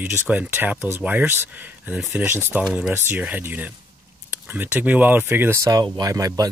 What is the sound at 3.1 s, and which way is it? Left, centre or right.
Speech, right.